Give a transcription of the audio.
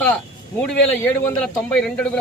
3792 అడుగుల.